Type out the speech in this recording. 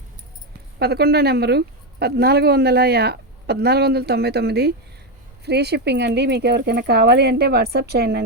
11వ number 1499, free shipping అండి. మీకు ఎవరికైనా కావాలి అంటే వాట్సాప్ చేయండి.